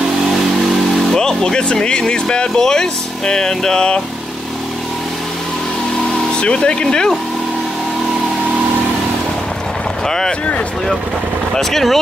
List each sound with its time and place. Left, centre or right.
1.1 s speech: centre
6.4 s speech: centre
10.0 s speech: centre
11.5 s speech: centre